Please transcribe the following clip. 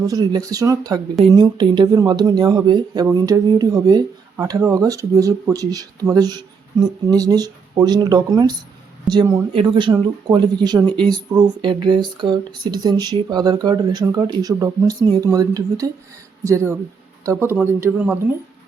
বছর রিল্যাক্সেশনও থাকবে। এই নিয়োগটা ইন্টারভিউর মাধ্যমে নেওয়া হবে এবং ইন্টারভিউটি হবে 18 আগস্ট 2025। তোমাদের নিজ নিজ অরিজিনাল ডকুমেন্টস, যেমন educational qualification, age proof, address card, citizenship, Aadhaar card, ration card, এইসব ডকুমেন্টস নিয়ে তোমাদের ইন্টারভিউতে যেতে হবে। তারপর তোমাদের ইন্টারভিউর মাধ্যমে।